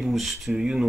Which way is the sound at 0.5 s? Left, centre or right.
Centre.